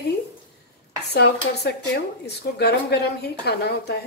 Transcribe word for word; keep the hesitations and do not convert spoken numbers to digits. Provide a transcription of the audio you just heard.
ही सर्व कर सकते हो। इसको गरम गरम ही खाना होता है।